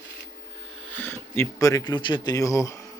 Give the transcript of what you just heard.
І переключити його.